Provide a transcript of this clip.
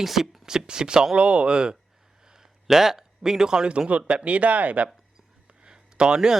10 10 12 โล และวิ่งด้วยความเร็วสูงสุดแบบนี้ได้แบบ ต่อเนื่อง